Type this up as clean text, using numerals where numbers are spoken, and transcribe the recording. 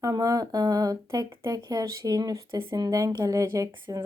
Ama tek tek her şeyin üstesinden geleceksiniz.